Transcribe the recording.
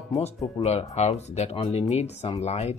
Most popular herbs that only need some light.